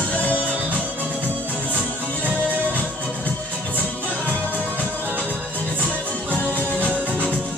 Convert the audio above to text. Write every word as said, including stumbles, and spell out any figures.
It's in the air, it's in your heart, it's everywhere.